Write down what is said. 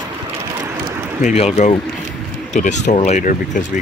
Maybe I'll go to the store later because we